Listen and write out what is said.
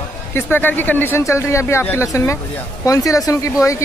किस प्रकार की कंडीशन चल रही है अभी आपके लहसुन में? कौन सी लहसुन की बुआई की?